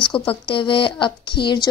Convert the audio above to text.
इसको पकते हुए। अब खीर जो